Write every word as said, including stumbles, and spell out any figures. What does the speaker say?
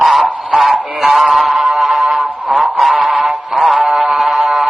ปนา อาคา